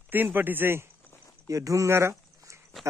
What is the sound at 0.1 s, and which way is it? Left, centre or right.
Speech, right.